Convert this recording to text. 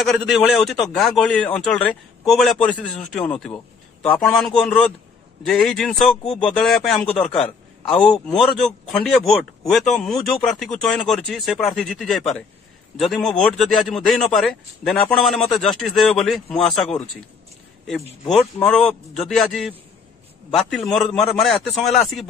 ଯଦି ଏଭଳିଆ ହଉଛି, ତ ଗାଁ ଗହଳି ଅଞ୍ଚଳରେ କୋଉ ଭଳିଆ ପରିସ୍ଥିତି ସୃଷ୍ଟି ହଉନଥିବ? ତ ଆପଣମାନଙ୍କୁ ଅନୁରୋଧ ଯେ ଏଇ ଜିନିଷକୁ ବଦଳାଇବା ପାଇଁ ଆମକୁ ଦରକାର। ଆଉ ମୋର ଯୋଉ ଖଣ୍ଡିଏ ଭୋଟ, ହୁଏତ ମୁଁ ଯୋଉ ପ୍ରାର୍ଥୀକୁ ଚୟନ କରିଛି ସେ ପ୍ରାର୍ଥୀ ଜିତି ଯାଇପାରେ। ଯଦି ମୋ ଭୋଟ ଯଦି ଆଜି ମୁଁ ଦେଇ ନପାରେ, ଦେନ୍ ଆପଣମାନେ ମତେ ଜଷ୍ଟିସ ଦେବେ ବୋଲି ମୁଁ ଆଶା କରୁଛି। ଏ ଭୋଟ ମୋର ଯଦି ଆଜି ବାତିଲ, ମୋର ମାନେ ଏତେ ସମୟ ହେଲା ଆସିକି।